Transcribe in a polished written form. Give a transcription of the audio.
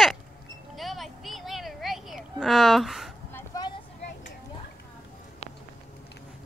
No, my feet landed right here. Oh. My farthest is right here.